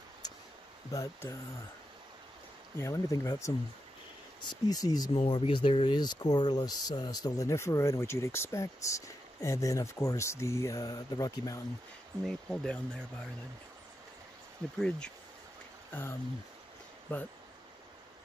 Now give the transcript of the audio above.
But yeah, let me think about some species more, because there is Corylus stolonifera, in which you'd expect, and then of course the Rocky Mountain maple down there by the bridge. But